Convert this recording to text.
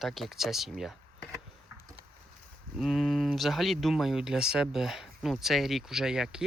Так як ця сім'я. Взагалі думаю для себе, ну, цей рік вже як є.